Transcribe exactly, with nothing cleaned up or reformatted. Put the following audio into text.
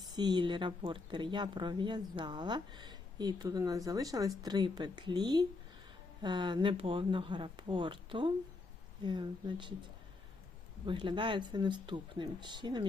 Цілі рапорти я пров'язала, і тут у нас залишилось три петлі неповного рапорту. Значить, виглядає це наступним чином.